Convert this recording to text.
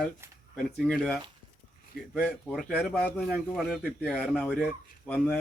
Fencing ഇടുക. ഇപ്പോൾ ഫോറസ്റ്റുകാരുടെ ഭാഗത്ത് നിന്ന് ഞങ്ങൾക്ക് വളരെ തൃപ്തിയാണ്. കാരണം അവർ വന്ന്.